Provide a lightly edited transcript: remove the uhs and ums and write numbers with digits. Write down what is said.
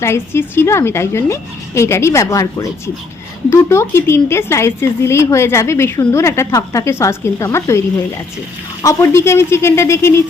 Slice cheese ছিল, আমি তাই জন্যে এইটারই ব্যবহার করেছি। দুটো কি তিনটে স্লাইস চিজ দিলেই হয়ে যাবে। বেশ সুন্দর একটা থকথকে সস কিন্তু আমার তৈরি হয়ে গেছে। অপরদিকে আমি চিকেনটা দেখে নিচ্ছি।